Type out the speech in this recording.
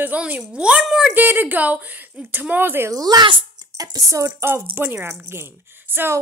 There's only one more day to go. Tomorrow's the last episode of Bunny Rabbit Game. So,